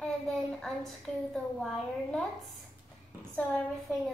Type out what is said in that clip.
And then unscrew the wire nuts so everything